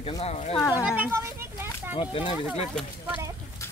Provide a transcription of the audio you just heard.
Yo no tengo bicicleta. No tenés bicicleta. Por eso.